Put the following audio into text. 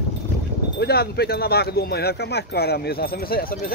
Cuidado, não peita na barraca do homem, vai ficar mais cara a mesa. Essa mesa.